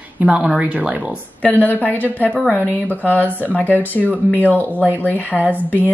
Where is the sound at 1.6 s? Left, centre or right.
Left.